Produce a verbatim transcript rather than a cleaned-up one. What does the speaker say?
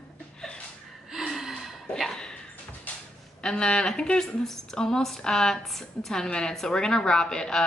Yeah. And then I think there's, this is almost at ten minutes, so we're gonna wrap it up.